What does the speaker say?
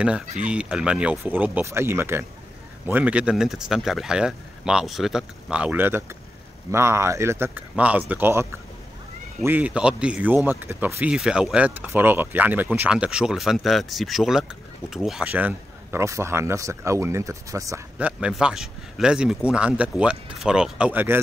هنا في ألمانيا وفي أوروبا وفي اي مكان. مهم جدا ان انت تستمتع بالحياة مع أسرتك، مع اولادك، مع عائلتك، مع أصدقائك، وتقضي يومك الترفيهي في أوقات فراغك. يعني ما يكونش عندك شغل فانت تسيب شغلك وتروح عشان ترفه عن نفسك أو ان انت تتفسح، لا ما ينفعش. لازم يكون عندك وقت فراغ أو اجازه.